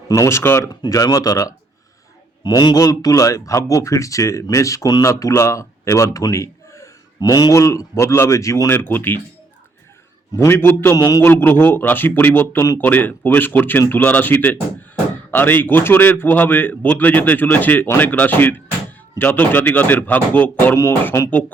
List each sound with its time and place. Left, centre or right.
0.1 s a man's voice: left
0.7 s speech: left
2.4 s speech: left
7.2 s speech: left
7.5 s a man's voice: left
8.7 s a man's voice: left
10.3 s a man's voice: left
10.9 s speech: left
11.2 s a man's voice: left